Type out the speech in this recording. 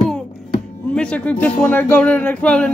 Mr. Creep just wanna go to the explode.